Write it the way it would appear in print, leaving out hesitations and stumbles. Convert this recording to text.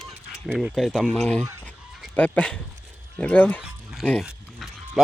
Main ukai tamai. Pepeh. Ya, Bel. Nih.